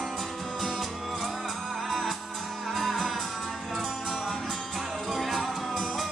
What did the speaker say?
I don't know. I gotta work it out.